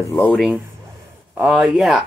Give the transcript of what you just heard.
Loading. Yeah.